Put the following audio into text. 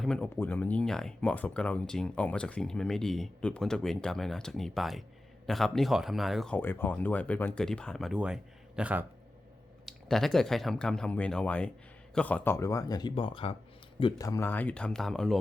ที่มันอบอุ่นและมันยิ่งใหญ่เหมาะสมกับเราจริงๆ ออกมาจากสิ่งที่มันไม่ดีหลุดพ้นจากเวรกรรมเลยนะจากนี้ไปนะครับ นี่ขอทำนายแล้วก็ขออวยพรด้วยเป็นวันเกิดที่ผ่านมาด้วยนะครับ แต่ถ้าเกิดใครทำกรรมทำเวรเอาไว้ ก็ขอตอบเลยว่าอย่างที่บอกครับ หยุดทำร้ายหยุดทำตามอารมณ์